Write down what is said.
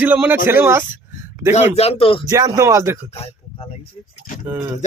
ছিল মানে ছেলে মাছ দেখুন, জ্যান্ত জ্যান্ত মাছ দেখুন।